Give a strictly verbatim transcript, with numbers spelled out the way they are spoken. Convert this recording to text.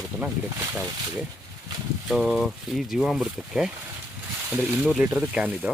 ಜೀವಾಮೃತನ ಗಿಡಕ್ಕೆ ಕೊಡ್ತಾ ಹೋಗ್ತೀವಿ. ಸೊ ಈ ಜೀವಾಮೃತಕ್ಕೆ ಅಂದರೆ ಇನ್ನೂರು ಲೀಟ್ರದ್ದು ಕ್ಯಾನ್ ಇದು.